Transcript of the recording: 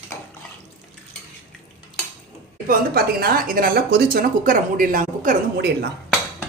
இப்போ வந்து பார்த்தீங்கன்னா இதை நல்லா கொதிச்சோன்னா குக்கரை மூடிடலாம். குக்கர் வந்து மூடிடலாம்.